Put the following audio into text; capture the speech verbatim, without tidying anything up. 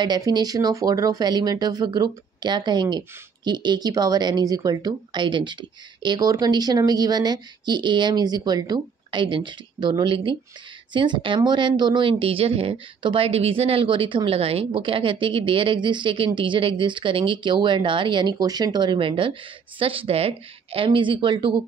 Definition of order of element of a group क्या कहेंगे कि ए की power n is equal to identity. एक और कंडीशन हमें गिवन है कि a m is equal to identity, दोनों लिख दी। सिंस एम और एन दोनों इंटीजर हैं तो by division algorithm लगाएं। वो क्या कहते हैं कि there exist एक इंटीजर एग्जिस्ट करेंगे Q and are यानी क्वोशेंट और remainder such that m is equal to।